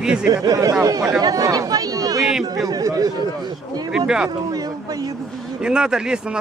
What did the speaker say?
Дивизии, которая там полягла. Вымпел. Ребята, не надо лезть на